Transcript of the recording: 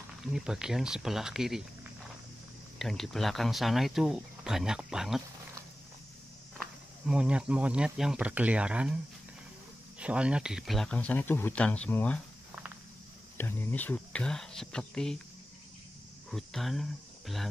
Ini bagian sebelah kiri. Dan di belakang sana itu banyak banget monyet-monyet yang berkeliaran. Soalnya di belakang sana itu hutan semua. Dan ini sudah seperti hutan.